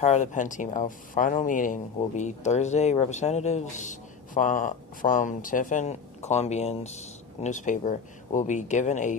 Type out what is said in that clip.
Power the Pen Team. Our final meeting will be Thursday. Representatives from Tiffin Columbian's newspaper will be giving a